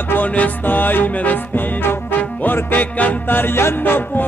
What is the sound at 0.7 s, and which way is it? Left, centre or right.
Music, left.